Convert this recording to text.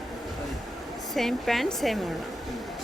Same pant, same ওড়না।